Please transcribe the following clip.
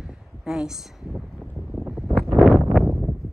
Nice.